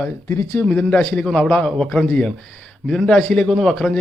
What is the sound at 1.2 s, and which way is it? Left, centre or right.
A man's voice, centre.